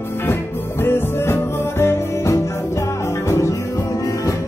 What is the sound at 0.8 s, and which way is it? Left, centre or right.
Music, left.